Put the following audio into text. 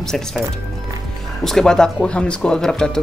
Satisfy हो जाएगा वहाँ पे। उसके बाद आपको हम इसको अगर आप चाहते हो।